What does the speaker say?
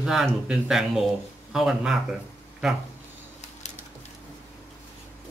ซ่าหนูกินแตงโมเข้ากันมากเลยครับ